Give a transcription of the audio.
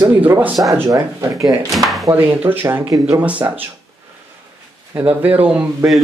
Idromassaggio, perché qua dentro c'è anche l'idromassaggio. È davvero un bel.